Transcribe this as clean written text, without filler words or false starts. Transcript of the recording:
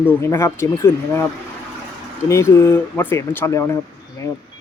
ดูเห็นไหมครับเข็มไม่ขึ้นเห็นไหมครับ ตัวนี้คือ MOSFET มันช็อตแล้วนะครับเห็นไหมครับ